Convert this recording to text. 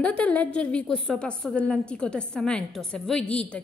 Andate a leggervi questo passo dell'Antico Testamento. Se voi dite